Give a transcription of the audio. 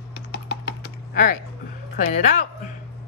All right, clean it out.